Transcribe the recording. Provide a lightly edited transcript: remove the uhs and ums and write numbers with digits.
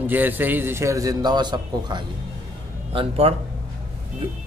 जैसे ही शेर जिंदा हुआ सबको खा गया। अनपढ़।